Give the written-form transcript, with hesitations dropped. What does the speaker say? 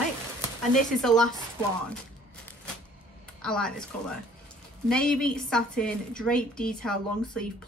And this is the last one. I like this colour. Navy satin drape detail long sleeve.